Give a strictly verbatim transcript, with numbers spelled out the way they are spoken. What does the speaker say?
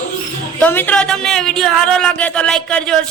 તો મિત્રો, તમને વિડીયો સારો લાગે તો લાઈક કરજો.